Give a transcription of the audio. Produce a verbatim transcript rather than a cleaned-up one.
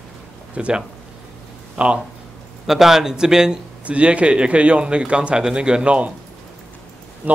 就这样。好，那当然你这边直接可以，也可以用那个刚才的那个 norm。